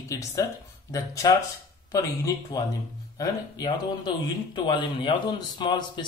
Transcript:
Indicates that the charge per unit volume. ಅಂದರೆ ಯಾವುದೋ ಒಂದು ಯೂನಿಟ್ ವಾಲ್ಯೂಮ್, ಯಾವುದೋ ಒಂದು ಸ್ಮಾಲ್ ಸ್ಪೇಸ್.